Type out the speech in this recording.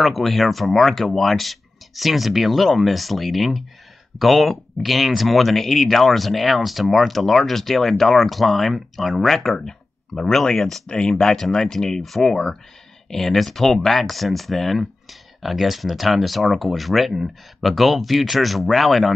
Article here from MarketWatch seems to be a little misleading. Gold gains more than $80 an ounce to mark the largest daily dollar climb on record. But really, it's dating back to 1984, and it's pulled back since then, I guess from the time this article was written. But gold futures rallied on